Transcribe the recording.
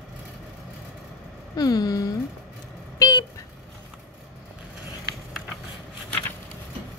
Beep.